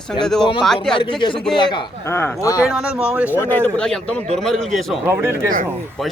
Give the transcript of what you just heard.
కాదు. ఒక పార్టీ అధ్యక్షుడికి ఓటేయడం అనేది మామూలు విషయం కాదు. ఎంతో మంది దుర్మార్గులు చేసాం. రౌడీలు చేసాం.